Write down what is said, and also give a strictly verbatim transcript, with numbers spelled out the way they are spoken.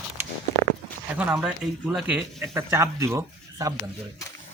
এখন আমরা এইগুলাকে একটা চাপ দিব, চাপ দেন করে।